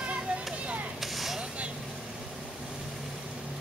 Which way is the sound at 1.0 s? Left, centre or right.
Centre.